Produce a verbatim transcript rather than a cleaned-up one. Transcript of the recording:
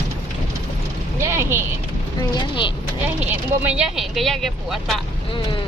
แย่แหง อืมยาแห้ง แย่แหงบ่แม่นแย่แหงก็แย่แกปวดตะ อืม.